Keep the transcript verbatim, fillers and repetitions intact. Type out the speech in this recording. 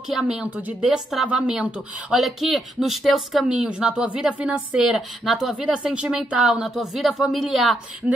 Desbloqueamento, de destravamento. Olha aqui nos teus caminhos, na tua vida financeira, na tua vida sentimental, na tua vida familiar.